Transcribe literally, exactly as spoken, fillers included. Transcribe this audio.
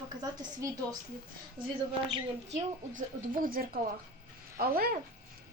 Показати свій дослід з відображенням тіл у дз- у двох дзеркалах. Але